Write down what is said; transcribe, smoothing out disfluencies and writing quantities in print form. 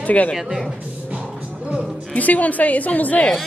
Together. Together. You see what I'm saying? It's almost there.